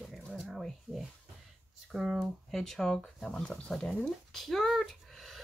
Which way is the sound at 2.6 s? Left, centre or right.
Centre.